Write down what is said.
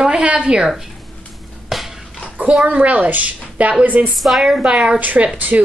What do I have here? Corn relish. That was inspired by our trip to